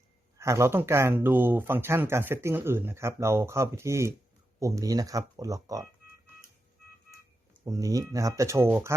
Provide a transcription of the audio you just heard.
หากเราต้องการดูฟังก์ชันการ setting อื่นๆนะครับ เราเข้าไปที่ปุ่มนี้นะครับปลดล็อกก่อน ปุ่มนี้นะครับ จะโชว์ค่า